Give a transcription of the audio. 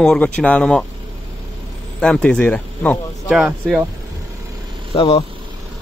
Horgot csinálnom a MTZ-re. No, csá, szia! Szeva!